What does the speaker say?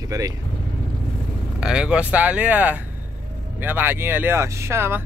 Pera aí. Aí encostar ali, ó. Minha vaguinha ali, ó. Chama.